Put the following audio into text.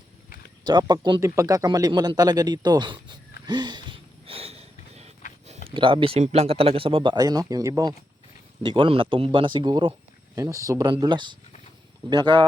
Tsaka pag kunting pagkakamali mo lang talaga dito. Grabe, simplang ka talaga sa baba. Ayun oh, yung iba oh. Hindi ko alam, natumba na siguro. Ayun oh, sobrang dulas. Pinaka